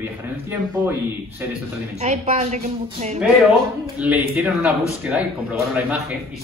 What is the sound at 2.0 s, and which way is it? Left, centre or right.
A woman's voice, centre.